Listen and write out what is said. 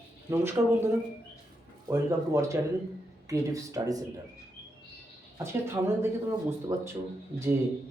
নমস্কার বন্ধুরা, welcome to our channel Creative Study Center. আজকে থাম্বনেল দেখে তোমরা বুঝতে পারছো যে